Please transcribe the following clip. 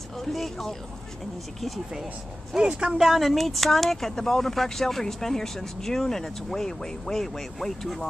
Please, oh, and he's a kissy face. Please come down and meet Sonic at the Baldwin Park Shelter. He's been here since June, and it's way, way, way, way, way too long.